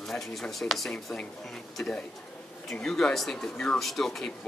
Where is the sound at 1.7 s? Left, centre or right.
Centre.